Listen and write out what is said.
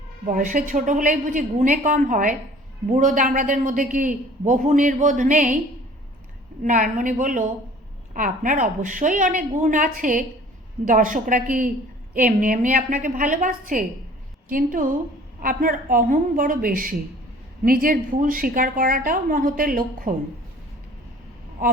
বয়সে ছোট হলেই বুঝি গুণে কম হয়? বুড়ো দামড়াদের মধ্যে কি বহু নির্বোধ নেই? নয়নমণি বলল, আপনার অবশ্যই অনেক গুণ আছে, দর্শকরা কি এমনি এমনি আপনাকে ভালোবাসছে? কিন্তু আপনার অহং বড় বেশি। নিজের ভুল স্বীকার করাটাও মহতের লক্ষণ।